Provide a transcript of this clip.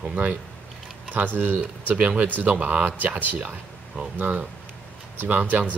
那它是这边会自动把它夹起来。哦，那基本上这样子。